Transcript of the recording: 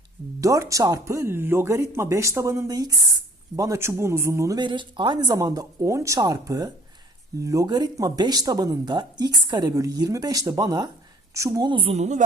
4 çarpı logaritma 5 tabanında x bana çubuğun uzunluğunu verir. Aynı zamanda 10 çarpı logaritma 5 tabanında x kare bölü 25 de bana çubuğun uzunluğunu